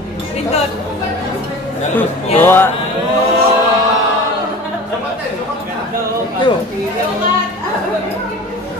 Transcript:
Pindot. Gawa. Thank you.